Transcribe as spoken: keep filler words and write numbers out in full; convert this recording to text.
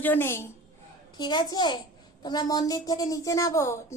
দুজনেই, ঠিক আছে? তোমরা মন্দির থেকে নিচে নামো।